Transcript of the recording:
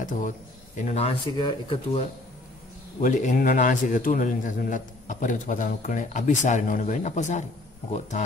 නැතහොත් එන නාංශික එකතුව වල එන නාංශික එකතුව වලින් සඳහන් අපරිමිත පද අනුක්‍රමණය අභිසාරී නොවන බැවින් අපසාරී. මොකද?